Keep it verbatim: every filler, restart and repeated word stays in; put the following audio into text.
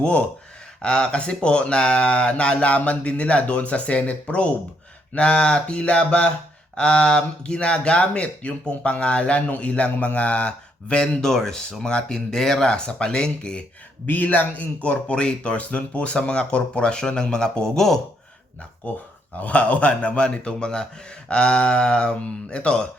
Ah, kasi po na nalaman din nila doon sa Senate probe na tila ba um, ginagamit yung pong pangalan ng ilang mga vendors o mga tindera sa palengke bilang incorporators doon po sa mga korporasyon ng mga pogo. Nako, kawawa naman itong mga um, ito.